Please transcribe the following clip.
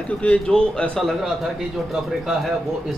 क्योंकि जो ऐसा लग रहा था कि जो ट्रफ रेखा है वो इस